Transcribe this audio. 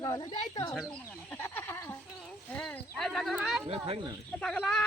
তাই তো। হ্যাঁ, এই ছাগল আয়, থাক না। ছাগল আয়।